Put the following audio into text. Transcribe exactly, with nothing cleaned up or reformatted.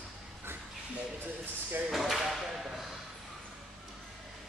It's a, it's a scary world out there, but.